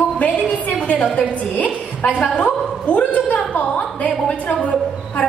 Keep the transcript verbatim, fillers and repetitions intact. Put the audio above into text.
매드니스의 무대는 어떨지 마지막으로 오른쪽도 한번 네, 몸을 틀어볼 바랍니다.